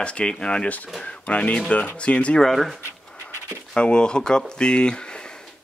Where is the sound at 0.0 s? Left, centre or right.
Centre.